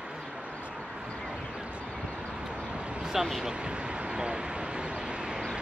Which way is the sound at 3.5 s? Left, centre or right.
Right.